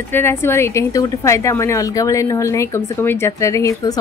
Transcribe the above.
ଯାତ୍ରାରେ ଆସିବାର ଏଇଟା ହିଁ ତ ଗୋଟେ ଫାଇଦା, ମାନେ ଅଲଗା ବେଳେ ନହେଲେ ନାହିଁ, କମ୍ ସେ କମ୍ ଏଇ ଯାତ୍ରାରେ ହିଁ ତ।